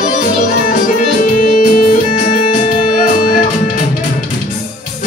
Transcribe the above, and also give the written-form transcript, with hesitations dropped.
(no speech)